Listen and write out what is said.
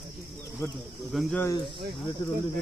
But ganja is related only with